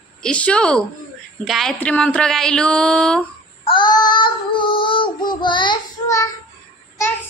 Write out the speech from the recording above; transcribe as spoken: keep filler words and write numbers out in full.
Issue, Gayatri ମନ୍ତ୍ର ଗାଇଲୁ। ଓଁ ଭୂର୍ଭୁବଃ ସ୍ୱଃ।